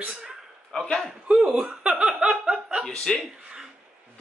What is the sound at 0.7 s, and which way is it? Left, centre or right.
Speech, centre.